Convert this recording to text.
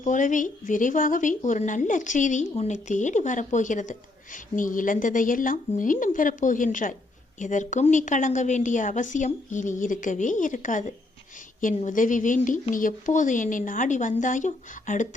போலவே விரைவாகவே ஒரு நல்ல செய்தி உன்னை தேடி வரப்போகிறது. நீ இழந்ததையெல்லாம் மீண்டும் பெறப்போகின்றாய். எதற்கும் நீ கலங்க வேண்டிய அவசியம் இனி இருக்கவே இருக்காது. என் உதவி வேண்டி நீ எப்போது என்னை நாடி வந்தாயோ அடுத்த